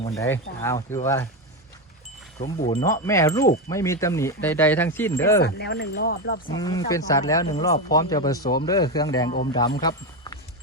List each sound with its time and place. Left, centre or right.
0.0 s speech: centre
2.6 s speech: centre
5.4 s speech: left
6.5 s speech: centre
9.3 s speech: left